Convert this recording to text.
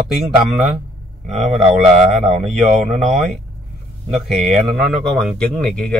Tiếng tăm đó, nó bắt đầu là bắt đầu nó vô nó nói, nó khịa, nó nói nó có bằng chứng này kia.